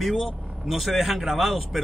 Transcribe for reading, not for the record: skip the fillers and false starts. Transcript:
Vivo no se dejan grabados, pero